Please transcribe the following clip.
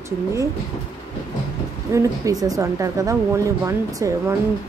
వచ్చింది. Unique pieces అంటారు కదా, ఓన్లీ వన్.